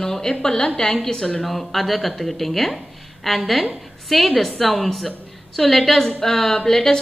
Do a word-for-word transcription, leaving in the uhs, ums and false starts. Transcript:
எப்பெல்லாம் thank you சொல்லணும், அதை கற்றுக்கிட்டீங்க. And then say the sounds. So letters letters.